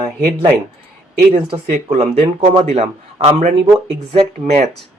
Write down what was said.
Headline, এই রেঞ্জটা select করলাম, দেন কমা দিলাম। আমরা নিব এক্স্যাক্ট ম্যাচ।